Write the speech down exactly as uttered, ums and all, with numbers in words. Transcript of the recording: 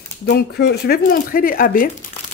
Donc, euh, je vais vous montrer les A B.